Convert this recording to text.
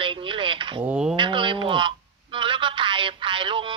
อย่างนี้แหละ โอ้ แม่ก็เลยบอก แล้วก็ถ่ายลง